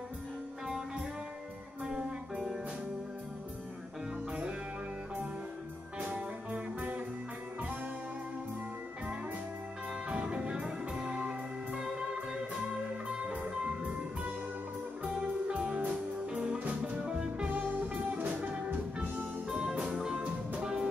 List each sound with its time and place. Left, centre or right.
0.7 s music: centre
4.3 s music: right
5.9 s music: right
10.0 s music: right
13.2 s music: right
16.5 s music: right
16.9 s music: centre
17.5 s music: right; by 20.9 s centre